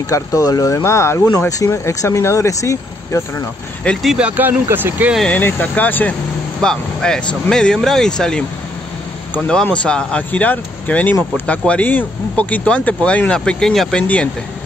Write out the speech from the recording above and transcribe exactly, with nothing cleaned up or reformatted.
Todo lo demás, algunos examinadores sí y otros no. El tip acá, nunca se quede en esta calle. Vamos, eso, medio embrague y salimos. Cuando vamos a, a girar, que venimos por Tacuarí, un poquito antes porque hay una pequeña pendiente.